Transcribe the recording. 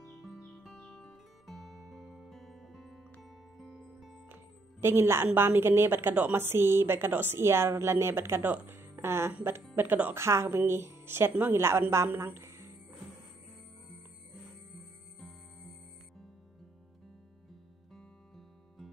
Te ngin lah ban bam ïa kane bad ka doh masi, bad ka doh syiar, lane bad ka dohkha ba ngi shet mo, ngi lah ban bam lang.